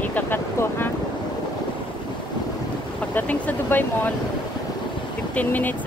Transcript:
Ika-cut ko ha. Pagdating sa Dubai Mall, 15 minutes.